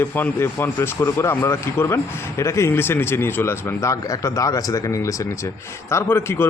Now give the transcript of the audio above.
F1 F1 press করে করে আপনারা কী করবেন, এটাকে ইংলিশের নিচে নিয়ে চলে আসবেন। দাগ, একটা দাগ আছে দেখেন ইংলিশের নিচে। তারপরে কী করবেন?